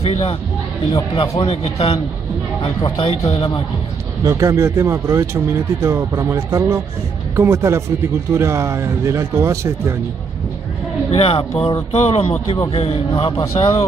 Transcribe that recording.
Fila en los plafones que están al costadito de la máquina. Lo cambio de tema, aprovecho un minutito para molestarlo. ¿Cómo está la fruticultura del Alto Valle este año? Mirá, por todos los motivos que nos ha pasado,